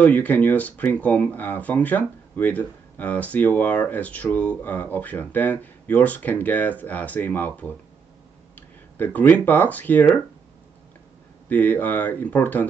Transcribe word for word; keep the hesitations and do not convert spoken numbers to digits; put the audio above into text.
You can use princomp uh, function with uh, C O R as true uh, option. Then yours can get uh, same output. The green box here, the uh, important.